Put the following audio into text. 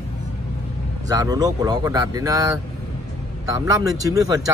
Dàn lốp của nó còn đạt đến 85 đến 90%.